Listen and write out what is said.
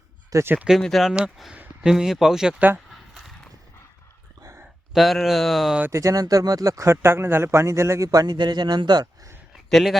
तर शेतकरी मित्रांनो, तुम्ही हे पाहू शकता. तर त्याच्यानंतर म्हटलं खत टाकणं झालं, पाणी दिलं की पाणी दिल्याच्या नंतर त्याला काय.